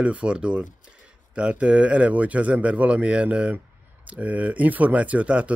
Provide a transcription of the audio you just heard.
Előfordul. Tehát eleve, hogyha az ember valamilyen információt átad.